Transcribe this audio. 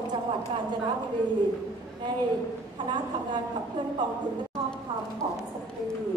จังหวัดกาญจนบุรี ในคณะทำงานขับเคลื่อนกองทุนชอบธรรมของสตรี